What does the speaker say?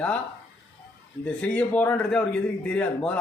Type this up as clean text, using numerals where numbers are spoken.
இதை செய்ய போகிறோன்றதே அவருக்கு எதிரிக்கு தெரியாது. முதல்ல.